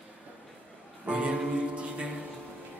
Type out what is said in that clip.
Royal multivers.